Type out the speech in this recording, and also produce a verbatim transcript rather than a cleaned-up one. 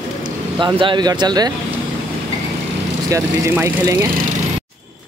तो हम सब अभी घर चल रहे हैं, उसके बाद B G M I खेलेंगे।